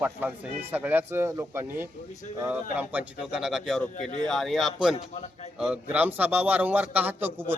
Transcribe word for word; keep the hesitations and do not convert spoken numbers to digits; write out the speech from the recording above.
पाटलांसहित सगळ्याच लोकांनी अ, ग्रामपंचायतीवर घणाघाती आरोप केले आणि आपण अ, ग्रामसभा वारंवार का तहकूब.